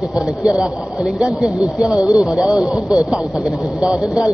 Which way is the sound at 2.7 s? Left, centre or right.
Centre.